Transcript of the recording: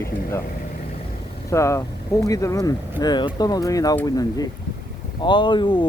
계십니다. 자, 고기들은 어떤 어종이 나오고 있는지. 아유.